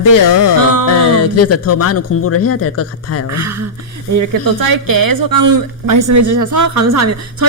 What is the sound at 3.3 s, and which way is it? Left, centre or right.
Speech, right.